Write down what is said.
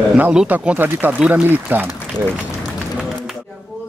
Na luta contra a ditadura militar. É.